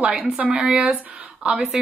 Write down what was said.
Light in some areas. Obviously,